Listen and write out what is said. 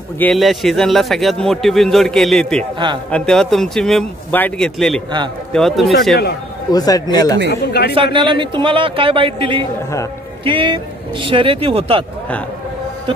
गेल्या सीझनला सगळ्यात मोठी बिनजोड केली होती आणि तेव्हा तुमची मी बाईट घेतलेली, तेव्हा तुम्ही उसाटण्याला. उसाटण्याला मी तुम्हाला काय बाईट दिली की शर्यती होतात. तर.